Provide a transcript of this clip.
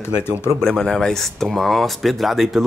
Nós tem um problema, né? Vai tomar umas pedradas aí pelo